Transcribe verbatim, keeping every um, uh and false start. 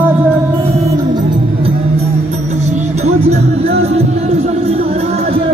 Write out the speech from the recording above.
पूज्य.